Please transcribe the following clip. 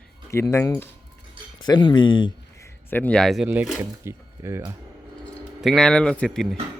กินทั้งเส้นหมี่ เส้นใหญ่เส้นเล็กกันกิน เออ อ่ะ ถึงไหนแล้วรถเสี่ยตินนี่